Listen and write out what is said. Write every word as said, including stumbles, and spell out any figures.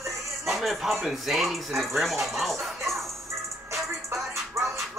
My man popping Xannies in the grandma mouth.